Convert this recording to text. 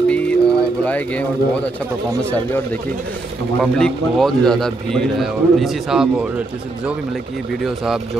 भी बुलाए गए और बहुत अच्छा परफॉर्मेंस चल रही है। और देखिए पब्लिक बहुत ज़्यादा भीड़ है और डीसी साहब और जो भी मतलब कि बीडीओ साहब जो।